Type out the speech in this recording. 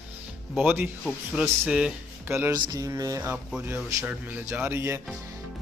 बहुत ही खूबसूरत से कलर स्कीम में आपको जो है वो शर्ट मिलने जा रही है।